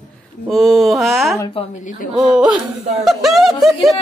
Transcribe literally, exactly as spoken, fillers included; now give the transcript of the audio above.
Oh, ha? Family daw. Oh.